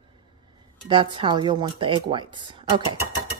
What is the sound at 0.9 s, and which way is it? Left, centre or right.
Speech, centre.